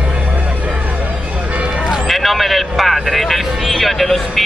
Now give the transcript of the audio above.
Nel nome del Padre, del Figlio e dello Spirito.